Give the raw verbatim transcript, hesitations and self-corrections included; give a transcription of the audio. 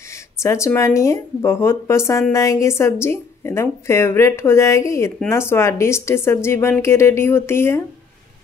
सच मानिए बहुत पसंद आएगी सब्जी, एकदम फेवरेट हो जाएगी। इतना स्वादिष्ट सब्जी बन के रेडी होती है।